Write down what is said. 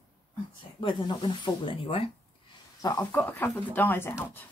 That's it, where they're not going to fall anywhere. So I've got a couple of the dies out.